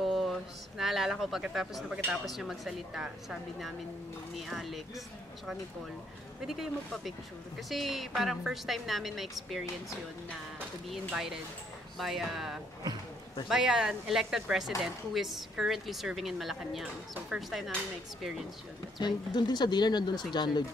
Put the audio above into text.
Naalala ko pagkatapos na pagkatapos niya magsalita, sabi namin ni Alex tsaka ni Paul, "Pwede kayo magpa-picture?" Kasi parang first time namin ma-experience yun na to be invited by an elected president who is currently serving in Malacanang. So first time namin ma-experience yun. That's why. And doon din sa dinner, nandun si John Lloyd.